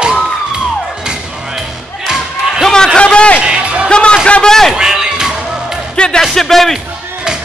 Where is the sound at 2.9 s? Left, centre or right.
Left.